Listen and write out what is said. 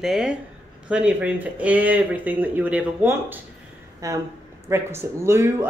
There, plenty of room for everything that you would ever want. Requisite loo.